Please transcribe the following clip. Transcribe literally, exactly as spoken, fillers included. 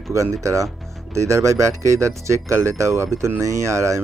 को गंदी तरह। तो इधर भाई बैठ के इधर चेक कर लेता हूँ, अभी तो नहीं आ रहा है।